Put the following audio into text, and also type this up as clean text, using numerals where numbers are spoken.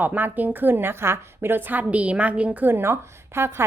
อบมากยิ่งขึ้นนะคะ มีรสชาติดีมากยิ่งขึ้นเนาะถ้าใคร